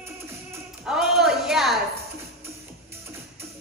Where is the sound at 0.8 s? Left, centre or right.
Centre.